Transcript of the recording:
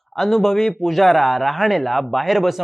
अनुभवी पुजारा, रहाणेला बाहेर.